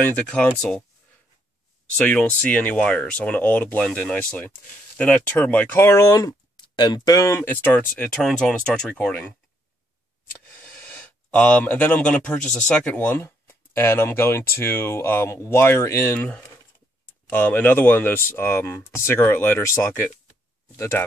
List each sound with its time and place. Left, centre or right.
0.6 s speech: centre
2.0 s speech: centre
5.8 s speech: left
7.2 s speech: left
7.4 s speech: left
8.2 s speech: centre
10.5 s speech: centre
13.2 s speech: left
16.2 s speech: centre; by 21.0 s left